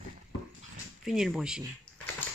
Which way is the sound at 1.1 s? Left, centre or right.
Centre.